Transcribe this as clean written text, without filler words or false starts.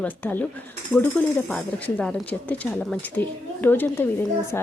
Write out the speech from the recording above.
వస్త్రాలు, గొడుగు లేదా పాదరక్షలు దానం చేస్తే చాలా మంచిది. రోజంతా వీలైన.